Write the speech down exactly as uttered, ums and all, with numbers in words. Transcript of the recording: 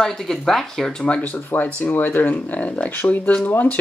Try to get back here to Microsoft Flight Simulator, and, and it actually doesn't want to.